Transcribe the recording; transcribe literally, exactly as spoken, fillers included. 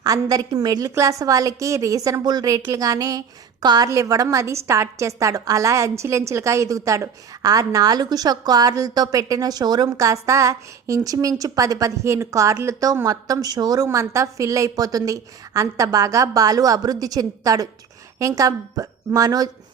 అందరికీ middle class వాళ్ళకి reasonable రేట్లుగానే కార్లు ఇవ్వడం అది స్టార్ట్ చేస్తాడు. అలా అంచెలంచెలుగా ఎదుగుతాడు. ఆ నాలుగు షో కార్లతో పెట్టిన షోరూమ్ కాస్త ఇంచుమించు పది పదిహేను కార్లతో మొత్తం షోరూమ్ అంతా ఫిల్ అయిపోతుంది. అంత బాగా బాలు అభివృద్ధి చెందుతాడు. ఇంకా మనోజ్.